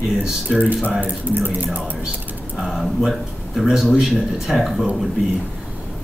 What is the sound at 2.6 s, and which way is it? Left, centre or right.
Speech, centre.